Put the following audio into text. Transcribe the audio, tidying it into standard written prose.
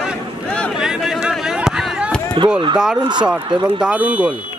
গোল, দারুণ শট এবং দারুণ গোল।